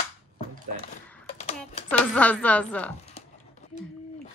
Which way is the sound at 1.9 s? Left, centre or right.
Centre.